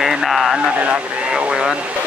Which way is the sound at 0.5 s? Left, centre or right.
Right.